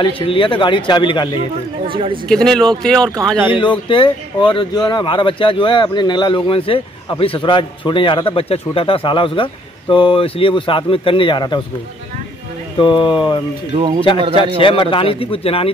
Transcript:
छीन लिया था, गाड़ी चाबी निकाल ले गए थे। कितने लोग थे और कहाँ जा रहे? 3 लोग थे और जो है ना हमारा बच्चा जो है अपने नगला लोगों से अपनी ससुराल छोड़ने जा रहा था। बच्चा छोटा था साला उसका, तो इसलिए वो साथ में करने जा रहा था उसको। तो 6 मर्दानी थी, कुछ जनानी।